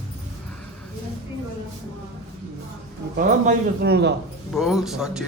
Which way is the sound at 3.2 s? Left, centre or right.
Right.